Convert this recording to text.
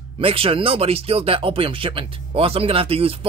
Make sure nobody steals that opium shipment, or else I'm gonna have to use